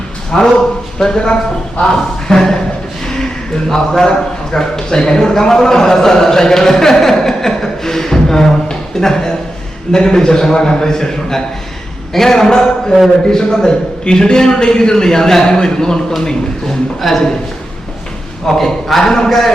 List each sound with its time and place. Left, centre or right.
0.3 s a man's voice: centre
3.1 s a sound: centre
4.5 s a man's voice: centre
17.0 s a man's voice: centre
18.4 s a man's voice: centre